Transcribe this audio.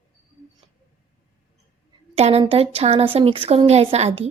त्यानंतर छान असं मिक्स करून घ्यायचं आधी.